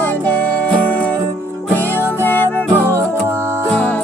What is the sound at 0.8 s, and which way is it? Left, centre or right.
Music, left.